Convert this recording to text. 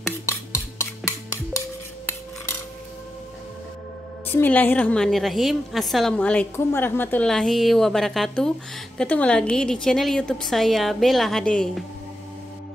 Bismillahirrahmanirrahim. Assalamualaikum warahmatullahi wabarakatuh. Ketemu lagi di channel YouTube saya, Bella HD.